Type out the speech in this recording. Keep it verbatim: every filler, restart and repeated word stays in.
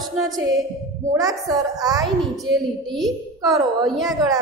પ્રશ્ન છે, મૂળાક્ષર આઈ નીચે લીટી કરો. અહીંયા આગળ.